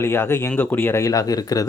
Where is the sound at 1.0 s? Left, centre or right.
Left.